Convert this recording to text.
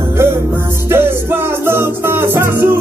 That's why I love my 박수.